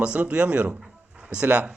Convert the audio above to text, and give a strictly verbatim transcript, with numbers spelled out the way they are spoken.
Duyamıyorum. Mesela.